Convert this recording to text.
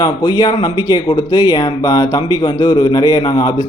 பொய்யான நம்பிக்கையை கொடுத்து என் தம்பிக்கு வந்து ஒரு நிறைய நாங்கள்.